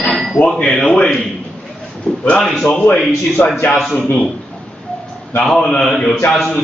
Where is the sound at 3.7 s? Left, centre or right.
Centre.